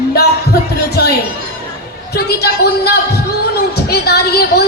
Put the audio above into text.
নক্ষত্র জয়ে। প্রতিটা কন্যা ভ্রূণ উঠে দাঁড়িয়ে।